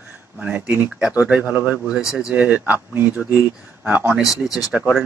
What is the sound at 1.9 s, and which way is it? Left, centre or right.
Speech, centre.